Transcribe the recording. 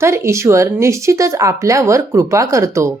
तर ईश्वर निश्चितच आपल्यावर कृपा करतो.